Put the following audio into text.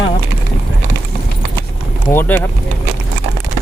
ากครับ โหดด้วยครับ